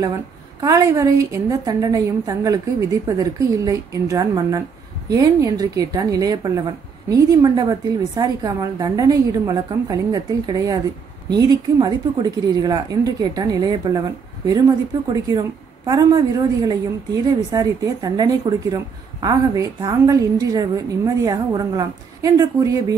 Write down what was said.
காலை வரை எந்த தண்டனையும் தங்களுக்கு விதிப்பதற்கு இல்லை என்றான் மன்னன். ஏன் என்று கேட்டான் இளைய பல்லவன். நீதி மண்டபத்தில் விசாரிக்காமல் தண்டனை இடும் வழக்கம் கலிங்கத்தில் கிடையாது. நீதிக்கு மதிப்பு கொடுக்கிறீர்களா என்று கேட்டான் இளைய பல்லவன். பெருமதிப்பு கொடுக்கிறோம். பரம விரோதிகளையும் தீர விசாரித்தே தண்டனை கொடுக்கிறோம். ஆகவே தாங்கள் இன்றிரவு நிம்மதியாக உறங்கலாம் என்று கூறிய.